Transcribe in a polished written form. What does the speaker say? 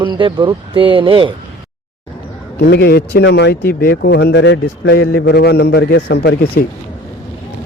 ಮುಂದೆ ಬರುತ್ತೇನೆ. ನಿಮಗೆ ಹೆಚ್ಚಿನ ಮಾಹಿತಿ ಬೇಕು ಅಂದರೆ ಡಿಸ್ಪ್ಲೇಯಲ್ಲಿ ಬರುವ ನಂಬರ್ಗೆ ಸಂಪರ್ಕಿಸಿ.